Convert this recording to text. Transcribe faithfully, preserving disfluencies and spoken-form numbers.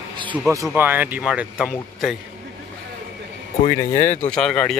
सुबह सुबह आए हैं डी मार्ट, एकदम उठते ही कोई नहीं है, दो चार गाड़ियाँ।